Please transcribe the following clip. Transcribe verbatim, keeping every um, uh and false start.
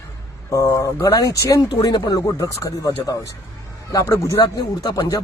અ, ગળાની ચેન તોડીને પણ લોકો ડ્રગ્સ ખરીદવા જતા હોય છે. એટલે આપણે ગુજરાતને ઉડતા પંજાબ.